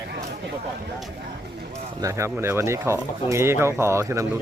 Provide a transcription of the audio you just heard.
นะครับเดี๋ยววันนี้ขอพรุ่งนี้เขาขอเชิญนำดู